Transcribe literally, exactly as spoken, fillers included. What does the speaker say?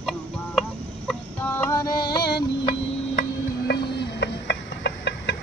ᱛᱟᱨᱮᱱᱤ।